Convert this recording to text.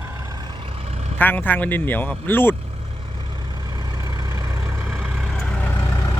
ทางมันดินเหนียวครับ มันรูด